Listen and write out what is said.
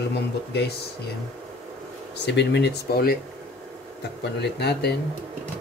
Lumambot guys. Yan. 7 minutes pa uli. Takpan ulit natin.